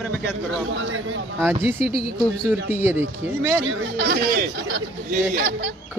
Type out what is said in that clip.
हाँ, जीसीटी की खूबसूरती ये देखिए। यही है।